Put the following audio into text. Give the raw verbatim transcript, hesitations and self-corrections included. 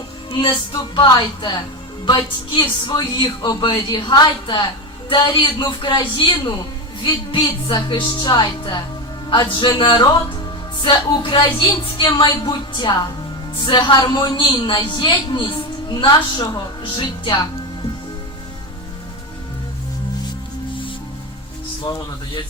Не ступайте, батьків своїх оберігайте та рідну Вкраїну від бід захищайте. Адже народ — це українське майбуття, це гармонійна єдність нашого життя. Слово надається.